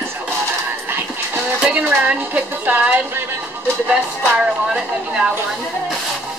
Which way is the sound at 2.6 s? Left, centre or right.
Right.